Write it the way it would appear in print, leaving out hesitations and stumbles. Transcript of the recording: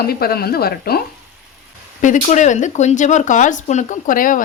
கம்பி பதம் வந்து வரட்டும். இப்போ இது கூட வந்து கொஞ்சமாக ஒரு 1/4 ஸ்பூனுக்கும் குறைவாக.